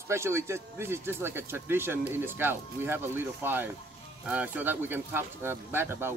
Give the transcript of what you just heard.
Especially, this is just like a tradition in the Scout. We have a little fire so that we can talk bad about.